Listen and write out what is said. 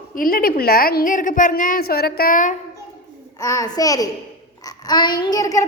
இல்லடி புள்ள, இங்கே இருக்கு பாருங்க சொரக்கா. ஆ சரி, இங்கே இருக்கிற.